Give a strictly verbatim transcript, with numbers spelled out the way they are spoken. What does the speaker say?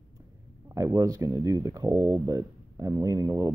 I was gonna do the coal, but I'm leaning a little